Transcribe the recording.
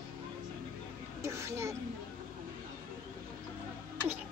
Donut.